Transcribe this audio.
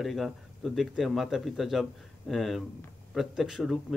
पड़ेगा। तो देखते हैं माता पिता जब प्रत्यक्ष रूप में।